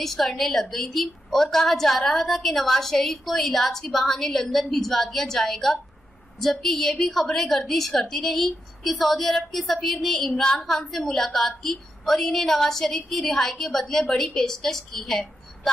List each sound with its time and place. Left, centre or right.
0.0 s a woman's voice: centre